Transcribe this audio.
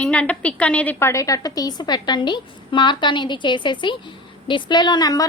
ఏంటంటే పిక్ అనేది పడేటట్టు తీసి పెట్టండి. మార్క్ అనేది చేసేసి డిస్ప్లేలో నెంబర్.